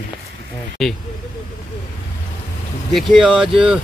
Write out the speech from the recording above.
देखिए, आज।